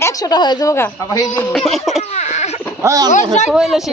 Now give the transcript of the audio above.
100টা হয়ে যাবো গা। হইলো।